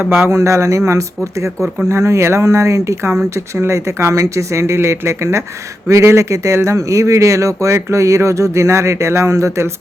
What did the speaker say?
బాగుండాలని మనస్ఫూర్తిగా కోరుకుంటున్నాను. ఎలా ఉన్నారు ఏంటి కామెంట్ సెక్షన్లో అయితే కామెంట్ చేసేయండి. లేట్ లేకుండా వీడియోలకి అయితే వెళ్దాం. ఈ వీడియోలో కువైట్లో ఈరోజు దినార్ రేట్ ఎలా ఉందో తెలుసు.